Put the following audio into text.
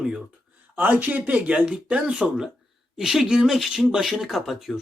AKP geldikten sonra işe girmek için başını kapatıyor.